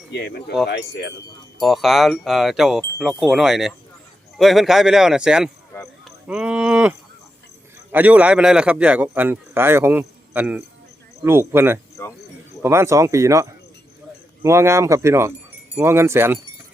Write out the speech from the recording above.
เย่มันก็หลายแสน พอขาเจ้าล็อกโคน้อยนี่เอ้ยเพิ่นขายไปแล้วนะแสน ครับ อายุหลายปานใดแล้วครับ แยกอันขายของอันลูกเพิ่นน่ะ 2 ปี ประมาณ2 ปีเนาะงัวงามครับพี่น้องงัวเงินแสน